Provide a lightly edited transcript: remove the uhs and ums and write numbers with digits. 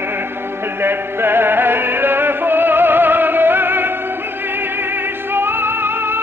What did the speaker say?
Le belle forme di.